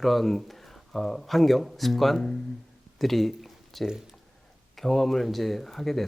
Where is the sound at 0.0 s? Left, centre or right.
Centre.